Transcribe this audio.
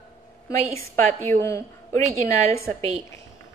May spot yung original sa fake.